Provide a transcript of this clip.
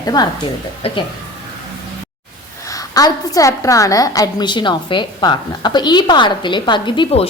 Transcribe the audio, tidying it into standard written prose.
മറക്കരുത്. ഓക്കെ, അടുത്ത ചാപ്റ്റർ ആണ് admission of A partner. അപ്പോൾ ഈ പാഠത്തിലെ പകുതി പോർഷൻ.